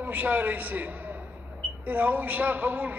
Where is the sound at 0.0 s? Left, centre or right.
Right.